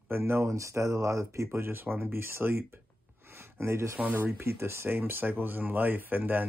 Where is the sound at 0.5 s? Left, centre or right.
Right.